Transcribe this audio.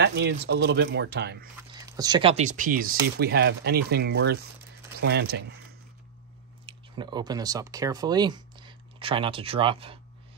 That needs a little bit more time. Let's check out these peas, see if we have anything worth planting. Just gonna open this up carefully. Try not to drop.